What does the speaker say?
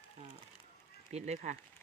ปิดเลยค่ะ